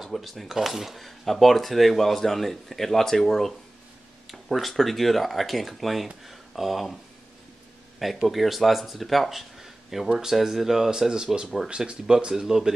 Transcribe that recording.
What this thing cost me. I bought it today while I was down at Lotte World. Works pretty good. I can't complain. MacBook Air slides into the pouch. It works as it says it's supposed to work. 60 bucks is a little bit.